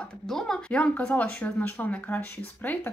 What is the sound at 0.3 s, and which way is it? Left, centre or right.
Speech, centre.